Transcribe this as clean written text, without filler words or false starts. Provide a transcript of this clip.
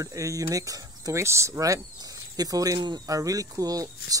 A unique twist, right? He put in a really cool.